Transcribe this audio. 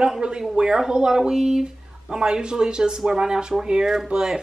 I don't really wear a whole lot of weave. I usually just wear my natural hair, but